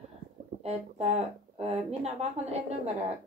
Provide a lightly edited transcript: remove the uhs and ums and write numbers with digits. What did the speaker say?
Että minä vähän en ymmärrä.